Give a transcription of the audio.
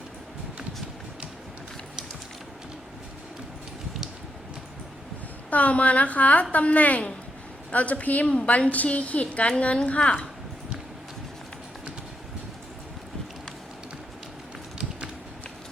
ต่อมานะคะตำแหน่งเราจะพิมพ์บัญชีขีดการเงินค่ะ